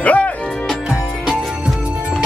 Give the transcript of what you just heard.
Hey!